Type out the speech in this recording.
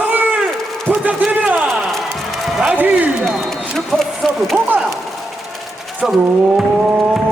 부탁드립니다. 파이팅! 슈퍼 서브 모바일 서브.